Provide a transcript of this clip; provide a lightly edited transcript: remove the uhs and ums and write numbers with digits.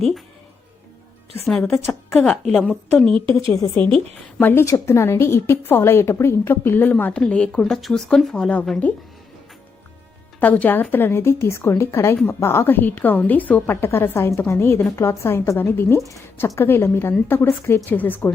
చూస్తున్నారు కదా, చక్కగా ఇలా మొత్తం నీట్గా చేసేసేయండి. మళ్ళీ చెప్తున్నానండి, ఈ టిప్ ఫాలో అయ్యేటప్పుడు ఇంట్లో పిల్లలు మాత్రం లేకుండా చూసుకొని ఫాలో అవ్వండి. తగు జాగ్రత్తలు అనేది తీసుకోండి. కడాయి బాగా హీట్గా ఉంది. సో పట్టకార సాయంతో కానీ ఏదైనా క్లాత్ సాయంతో కానీ దీన్ని చక్కగా ఇలా మీరంతా కూడా స్క్రేప్ చేసేసుకోండి.